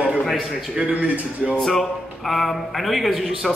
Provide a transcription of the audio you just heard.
Nice to meet you. Good to meet you, Joel. So, I know you guys usually sell